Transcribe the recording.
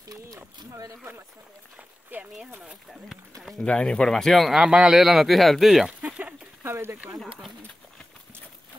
Sí, vamos a ver la información. Sí, a mí eso me gusta ver. La información. Ah, van a leer la noticia del día. A ver de cuándo son.